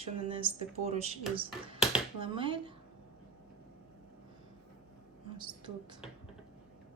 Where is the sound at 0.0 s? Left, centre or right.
Centre.